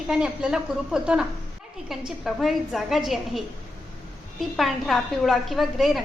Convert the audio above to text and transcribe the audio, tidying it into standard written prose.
ठिकाणी आपल्याला कुरूप होतो ना, त्या ठिकाणची प्रभावित जागा जी आहे ती पांढरा, पिवळा किंवा ग्रे रंग.